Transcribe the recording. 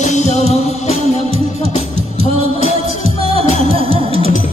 적 없다면 그건 거짓말.